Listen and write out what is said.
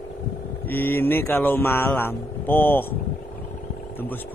Ini kalau malam, poh, tembus.